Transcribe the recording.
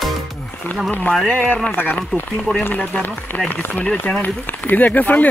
നമ്മൾ മഴ ഏറണം കേട്ടോ, കാരണം തൊപ്പിയും കൊടയൊന്നും ഇല്ലാത്ത കാരണം ഒരു അഡ്ജസ്റ്റ്മെന്റ് വെച്ചാണ് ഇത്. ഇത് എക്കോ ഫ്രണ്ട്ലി.